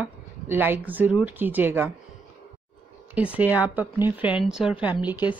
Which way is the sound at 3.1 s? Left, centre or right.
Centre.